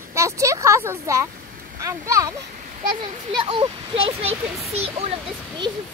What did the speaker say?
There's two castles there, and then there's this little place where you can see all of this beautiful.